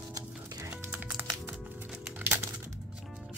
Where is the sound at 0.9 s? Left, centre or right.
Right.